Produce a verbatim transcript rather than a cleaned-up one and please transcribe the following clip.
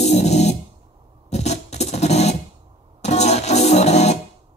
(no speech)